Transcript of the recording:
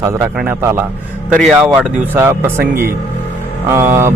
साजरा करण्यात आला. तर या वाढदिवसाप्रसंगी.